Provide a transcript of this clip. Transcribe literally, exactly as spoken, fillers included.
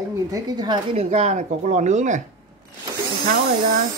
Anh nhìn thấy cái hai cái đường ga này có cái lò nướng này, anh tháo này ra.